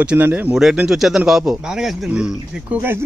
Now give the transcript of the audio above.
వచ్చిందండి. మూడేటి నుంచి వచ్చేద్దాను కాపు. బాగానే కాసిందండి, ఎక్కువ కాసింది.